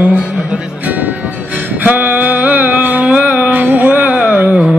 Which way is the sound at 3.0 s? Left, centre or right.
Right.